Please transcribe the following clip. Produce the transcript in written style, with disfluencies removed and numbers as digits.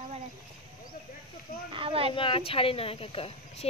আবার মা ছাড়ে না একা একা। সে।